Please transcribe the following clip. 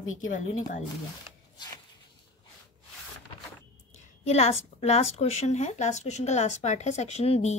B की value निकाल ली है। ये लास्ट क्वेश्चन है, लास्ट क्वेश्चन का लास्ट पार्ट है सेक्शन बी।